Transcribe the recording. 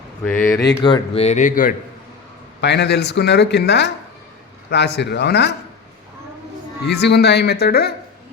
Very good, very good. పైన తెలుసుకున్నారు, కింద రాసిర్రు, అవునా? ఈజీగా ఉందా ఈ మెథడ్?